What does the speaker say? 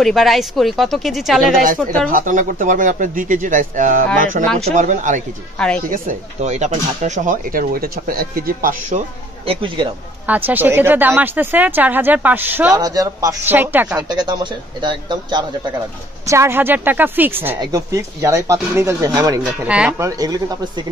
করি বা রাইস করি, কত কেজি চালের রাইস করতে পারবেন? ভাত রান্না করতে পারবেন আপনার 2 কেজি রাইস, মাংস রান্না করতে পারবেন 2.5 কেজি। ঠিক আছে, তো এটা আপনার ঢাকনা সহ, এটার ওয়েট হচ্ছে আপনার 1 কেজি 521 গ্রাম। আচ্ছা, সেক্ষেত্রে দাম আসতেছে 4560 টাকা। 4560 টাকা দাম আসে, এটা একদম 4000 টাকা রাখবে। 4000 টাকা ফিক্সড। হ্যাঁ, একদম ফিক্সড। যারা এই পাতিল নিতে আসবে হ্যামারিং দেখেন, আপনার এগুলো কিন্তু আপনার সেকেন্ড।